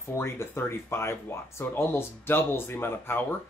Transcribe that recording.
40 to 35 watts. So it almost doubles the amount of power.